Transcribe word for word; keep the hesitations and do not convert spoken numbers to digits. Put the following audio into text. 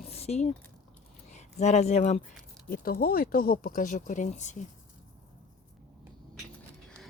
Зараз я вам і того, і того покажу корінці.